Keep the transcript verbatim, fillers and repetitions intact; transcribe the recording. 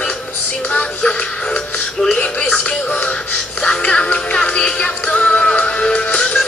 Μου σημάδια. Μου λείπεις κι εγώ θα κάνω κάτι γι' αυτό.